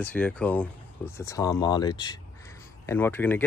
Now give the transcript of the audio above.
This vehicle with its high mileage, and what we're going to get.